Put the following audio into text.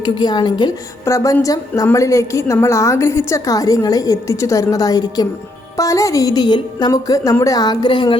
ാണെങ്കിൽ പ്രപഞ്ചം നമ്മളിലേക്ക് നമ്മൾ ആഗ്രഹിച്ച കാര്യങ്ങളെ എത്തിച്ചു തരുന്നതായിരിക്കും. പല രീതിയിൽ നമുക്ക് നമ്മുടെ ആഗ്രഹങ്ങൾ.